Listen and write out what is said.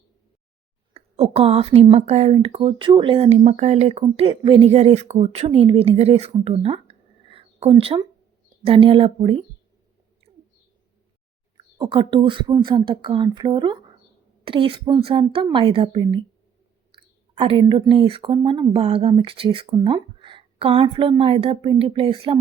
ఒక హాఫ్ నిమ్మకాయ పిండుకోవచ్చు, లేదా నిమ్మకాయ లేకుంటే వెనిగర్ వేసుకోవచ్చు. నేను వెనిగర్ వేసుకుంటున్నా. కొంచెం ధనియాల పొడి, ఒక 2 స్పూన్స్ అంత కార్న్ఫ్లోరు, 3 స్పూన్స్ అంత మైదా పిండి. ఆ రెండింటిని వేసుకొని మనం బాగా మిక్స్ చేసుకుందాం. కార్న్ఫ్లోర్ మైదా పిండి ప్లేస్లో.